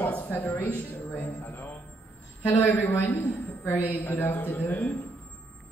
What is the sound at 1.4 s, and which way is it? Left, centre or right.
A man's voice, left.